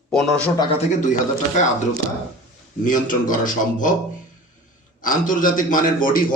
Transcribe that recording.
1500 টাকা থেকে 2000 টাকায় আর্দ্রতা নিয়ন্ত্রণ করা সম্ভব। আন্তর্জাতিক মানের বডি।